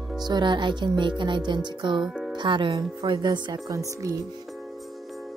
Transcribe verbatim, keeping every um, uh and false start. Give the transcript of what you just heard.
so that I can make an identical pattern for the second sleeve.